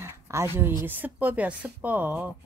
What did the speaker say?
아주 이게 수법이야, 수법.